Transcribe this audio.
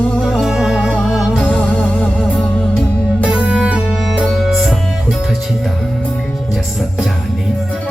สัมพุทธชิตา จะสัจจานิ